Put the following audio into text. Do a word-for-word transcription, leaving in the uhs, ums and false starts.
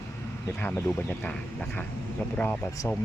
เดี๋ยวพามาดูบรรยากาศนะคะ รอบๆวัดส้ม